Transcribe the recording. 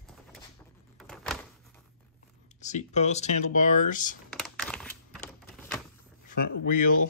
Seat post, handlebars, front wheel.